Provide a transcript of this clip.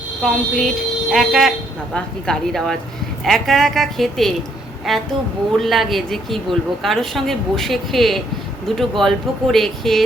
Complete. একা, বাবা কি গাড়ির আওয়াজ, একা একা খেতে এত বোর লাগে যে কি বলবো। কারোর সঙ্গে বসে খেয়ে দুটো গল্প করে খেয়ে।